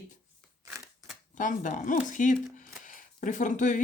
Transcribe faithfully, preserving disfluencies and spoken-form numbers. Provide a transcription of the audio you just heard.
Там, да. Ну, схід, прифронтові.